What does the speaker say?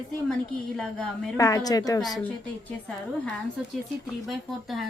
మనకి ఇలాగా maroon colour తో ప్యాచ్ అయితే ప్యాచ్ అయితే ఇచ్చేసారు. హ్యాండ్స్ వచ్చేసి 3/4.